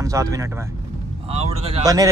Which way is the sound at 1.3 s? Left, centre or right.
Right.